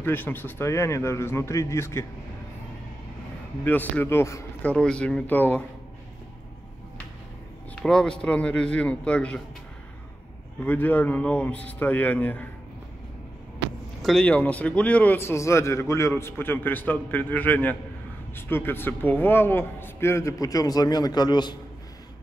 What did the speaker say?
Отличном состоянии, даже изнутри диски без следов коррозии металла. С правой стороны резина также в идеально новом состоянии. Колея у нас регулируется, сзади регулируется путем передвижения ступицы по валу, спереди путем замены колес.